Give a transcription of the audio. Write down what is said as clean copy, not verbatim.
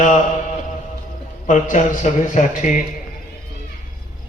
प्रचार सभेसाठी.